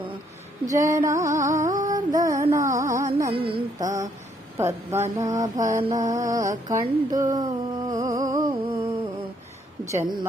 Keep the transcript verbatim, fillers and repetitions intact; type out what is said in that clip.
ಜನಾರ್ದನಾನಂತ ಪದ್ಮನಾಭನ ಕಂಡು ಜನ್ಮ.